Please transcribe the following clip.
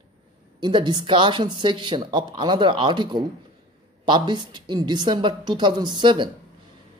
In the discussion section of another article published in December 2007,